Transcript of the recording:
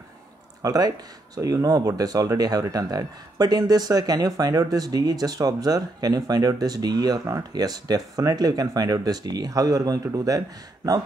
All right, so you know about this, already I have written that. But in this, can you find out this DE? Just observe, can you find out this DE or not? Yes, definitely you can find out this DE. How you are going to do that? Now